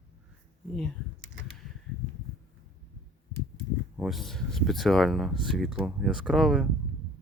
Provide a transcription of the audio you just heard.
І ось спеціально світло яскраве.